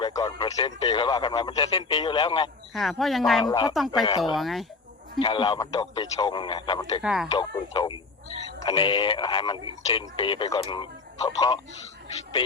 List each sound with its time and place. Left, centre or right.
0.0 s speech: centre
2.7 s speech: centre
3.4 s speech: centre
3.8 s speech: centre
5.2 s speech: centre
7.0 s speech: centre
7.3 s speech: centre